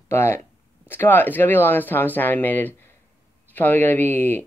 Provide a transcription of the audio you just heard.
But it's gonna be long as Thomas Animated. It's probably gonna be.